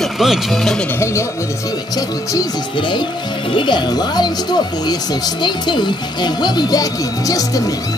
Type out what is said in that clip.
A bunch for coming to hang out with us here at Chuck E. Cheese's today. And we got a lot in store for you, so stay tuned, and we'll be back in just a minute.